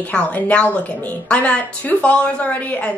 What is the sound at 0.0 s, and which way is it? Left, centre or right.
A woman's voice, left.